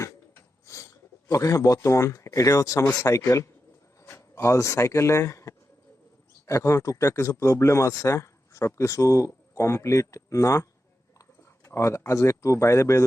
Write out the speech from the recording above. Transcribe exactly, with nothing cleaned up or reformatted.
ওকে, বর্তমান এটাই হচ্ছে আমার সাইকেল। আর সাইকেলে এখনও টুকটাক কিছু প্রবলেম আছে, সব কিছু কমপ্লিট না। আর আজকে একটু বাইরে বের।